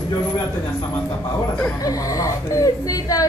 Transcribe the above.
Yo no voy a tener a Samantha Paola, Samantha Paola va a tener. Sí, está.